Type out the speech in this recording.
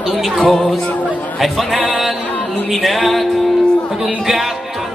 Ogni cosa, ai fanali illuminati ad un gatto.